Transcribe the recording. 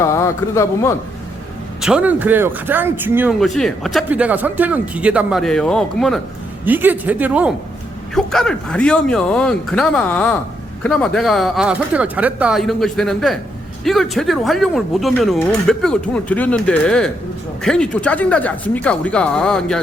그러다 보면 저는 그래요. 가장 중요한 것이 어차피 내가 선택은 기계단 말이에요. 그러면은 이게 제대로 효과를 발휘하면 그나마 내가 선택을 잘했다 이런 것이 되는데 이걸 제대로 활용을 못하면은 몇백을 돈을 들였는데 그렇죠. 괜히 또 짜증나지 않습니까? 우리가.